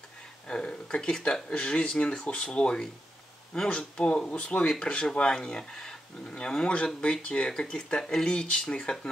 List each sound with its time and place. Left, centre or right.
0.5 s speech: centre